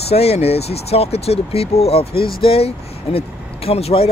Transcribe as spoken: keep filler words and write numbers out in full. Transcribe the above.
Saying is he's talking to the people of his day, and it comes right.